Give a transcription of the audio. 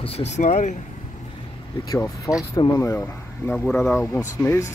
Concessionária. E aqui, ó, Fausto Emanuel, inaugurada há alguns meses.